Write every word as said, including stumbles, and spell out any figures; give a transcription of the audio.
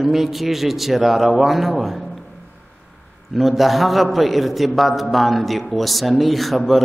جمعې کېږي چې را روانه وه، نو د هغه په ارتباط باندې اوسنۍ خبره.